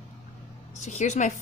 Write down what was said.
So here's my